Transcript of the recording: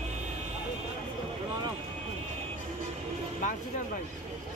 মাংস দেন ভাই।